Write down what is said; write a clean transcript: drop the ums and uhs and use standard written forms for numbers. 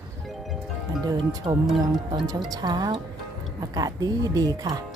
มาเดินชมเมืองตอนเช้าๆ อากาศดีดีค่ะ